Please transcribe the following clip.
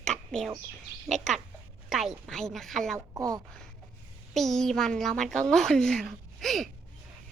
กัดเบลได้กัดไก่ไปนะคะแล้วก็ ตีมันแล้วมันก็งอนแล้ว